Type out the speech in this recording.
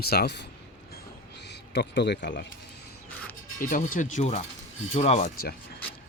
সাফ, টকটকে কালার। এটা হচ্ছে জোড়া জোড়া বাচ্চা।